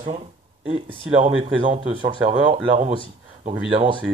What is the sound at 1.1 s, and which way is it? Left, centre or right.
Speech, right.